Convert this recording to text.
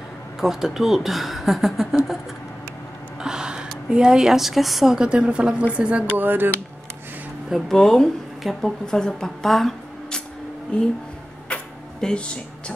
Corta tudo. E aí, acho que é só que eu tenho pra falar pra vocês agora. Tá bom? Daqui a pouco eu vou fazer o papá. E beijinho. Tchau.